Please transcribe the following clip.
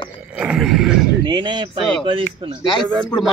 నేనే ఎక్కువ తీసుకున్నా. ఇప్పుడు.